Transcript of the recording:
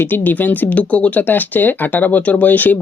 সিটির ডিফেন্সিভ দুঃখ গোছাতে আসছে 18 বছর বয়সী।